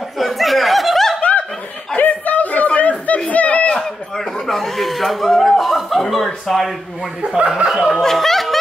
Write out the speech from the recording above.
It's social distancing. All right, we're about to get jungle. We were excited. We wanted to come and wish y'all well.